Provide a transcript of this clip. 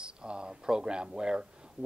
program where